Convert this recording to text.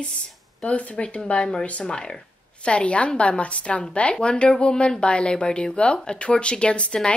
Both written by Marissa Meyer. Färjan by Mats Strandberg, Wonder Woman by Leigh Bardugo, A Torch Against the Night.